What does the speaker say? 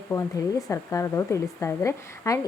ಅಂತ ಹೇಳಿ ಸರ್ಕಾರದವರು ತಿಳಿಸ್ತಾ ಇದ್ದಾರೆ. ಆ್ಯಂಡ್.